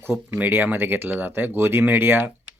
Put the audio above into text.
खूप मीडियामध्ये घेतलं जात आहे. गोदी मीडिया.